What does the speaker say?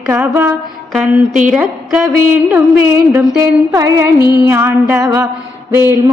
கவா கண் திறக்க வேண்டும் வேண்டும் தென்பழனி ஆண்டவா. வேல்.